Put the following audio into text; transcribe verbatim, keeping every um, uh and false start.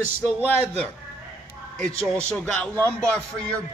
The leather. It's also got lumbar for your